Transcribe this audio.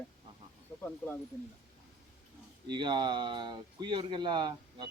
ಸ್ವಲ್ಪ ಅನುಕೂಲ ಆಗುತ್ತೆ ಏನಿಲ್ಲ. ಈಗ ಕುಯ್ಯೋರ್ಗೆಲ್ಲ.